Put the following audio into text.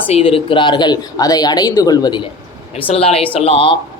செய்திருக்கிறார்கள் அதை அடைந்து கொள்வதிலே. நபி ஸல்லல்லாஹு அலைஹி வஸல்லம்.